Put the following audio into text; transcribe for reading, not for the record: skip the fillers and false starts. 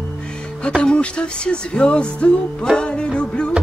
Потому что все звезды упали, люблю.